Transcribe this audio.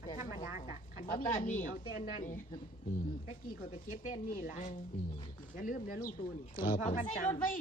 ธรรมดากะคันบ่มีอันนี้เอาแต่อันนั้น ตะกี้ข่อยก็เก็บแต่อันนี้ล่ะ อย่าลืมนะลุงตู่นี่ ครับผม พอกันจัง รถไว้